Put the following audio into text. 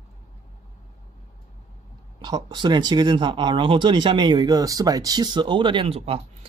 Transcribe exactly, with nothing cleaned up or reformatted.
好，四点七 K 正常啊。然后这里下面有一个四百七十欧的电阻啊。